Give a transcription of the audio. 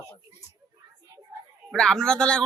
মানে আপনারা তাহলে এখন।